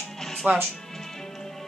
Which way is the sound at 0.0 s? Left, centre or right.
Centre.